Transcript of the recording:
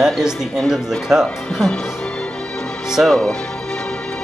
That is the end of the cup. So,